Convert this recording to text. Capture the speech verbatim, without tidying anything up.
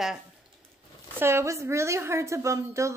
That. So it was really hard to bundle.